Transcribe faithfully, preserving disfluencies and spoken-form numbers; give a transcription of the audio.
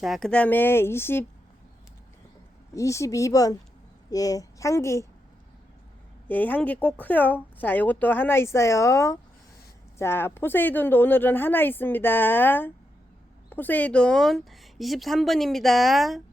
자, 그 다음에 이십, 이십이 번. 예, 향기. 예, 향기 꼭 커요. 자, 요것도 하나 있어요. 자, 포세이돈도 오늘은 하나 있습니다. 포세이돈 이십삼 번입니다.